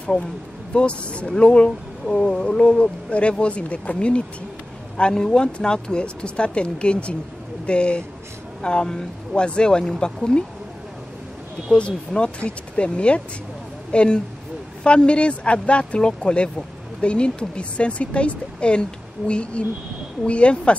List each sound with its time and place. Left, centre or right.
0.7 s speech: left
11.7 s speech: centre